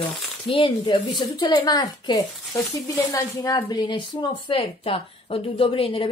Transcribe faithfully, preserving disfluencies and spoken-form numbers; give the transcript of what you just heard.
Niente, ho visto tutte le marche possibili e immaginabili, nessuna offerta ho dovuto prendere.